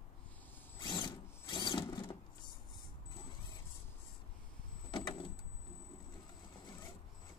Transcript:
(no speech)